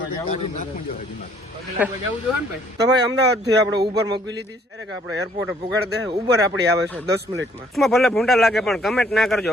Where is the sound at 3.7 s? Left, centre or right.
Centre.